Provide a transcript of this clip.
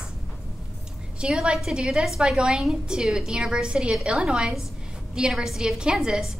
She would like to do this by going to the University of Illinois, the University of Kansas,